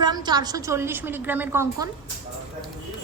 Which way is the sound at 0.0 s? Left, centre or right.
Centre.